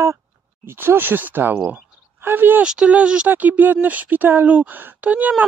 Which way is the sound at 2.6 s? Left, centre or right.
Centre.